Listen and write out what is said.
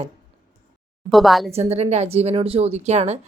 അപ്പോൾ ബാലചന്ദ്രൻ രാജീവനോട് ചോദിക്കുകയാണ്,